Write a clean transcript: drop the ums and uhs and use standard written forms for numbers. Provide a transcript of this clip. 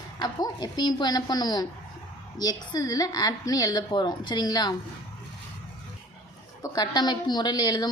அப்போது எப்பயும் இப்போ என்ன பண்ணுவோம்? எக்ஸ் இதில் ஆட் பண்ணி எழுத போகிறோம், சரிங்களா? இப்போ கட்டமைப்பு முறையில் எழுதும்.